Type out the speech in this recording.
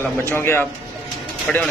बच्चों के आप खड़े होने।